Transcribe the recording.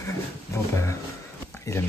Bon ben, الا.